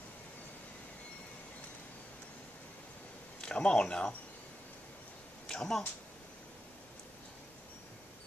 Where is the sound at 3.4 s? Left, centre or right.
Centre.